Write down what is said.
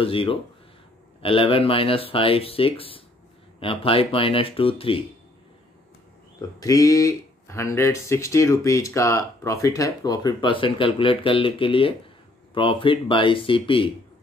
0, 11 minus 5 6, 5 minus 2 3, तो 360 rupees का profit है। Profit percent calculate करने के लिए profit by CP।